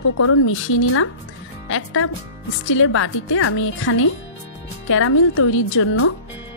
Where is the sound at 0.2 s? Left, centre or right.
Left.